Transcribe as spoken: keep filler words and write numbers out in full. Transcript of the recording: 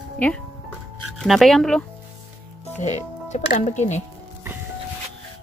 Ya. Nah, pegang dulu. Oke, cepetan begini.